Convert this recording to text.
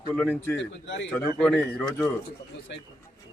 స్కూల్లో నుంచి చదువుకొని ఈరోజు.